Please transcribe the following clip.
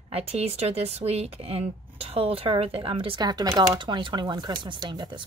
I teased her this week and told her that I'm just going to have to make all of 2021 Christmas themed at this